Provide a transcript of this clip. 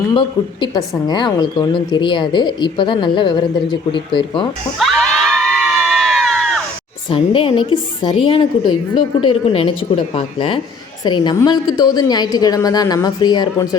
ரொம்ப குட்டி பசங்க, அவங்களுக்கு ஒன்றும் தெரியாது. இப்போ தான் நல்லா விவரம் தெரிஞ்சு கூட்டிகிட்டு போயிருக்கோம். சண்டே அன்னைக்கு சரியான கூட்டம். இவ்வளோ கூட்டம் இருக்கும்னு நினச்சி கூட பார்க்கல. சரி, நம்மளுக்கு தோது ஞாயிற்றுக்கிழமை தான், நம்ம ஃப்ரீயாக இருப்போம்னு சொல்லி.